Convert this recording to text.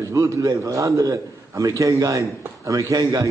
נישט בטל ווערן פאר אנדערע, אז מען קען גיין, אז מען קען גיין.